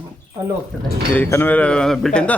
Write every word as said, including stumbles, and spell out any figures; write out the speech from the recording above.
ಅಲ್ಲಿ ಹೋಗ್ತದೆ. ಈ ಕನ್ವೇಯರ್ ಬೆಲ್ಟಿಂದ.